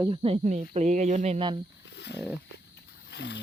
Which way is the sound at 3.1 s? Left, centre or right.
Left.